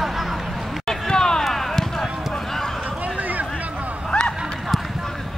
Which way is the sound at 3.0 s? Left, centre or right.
Right.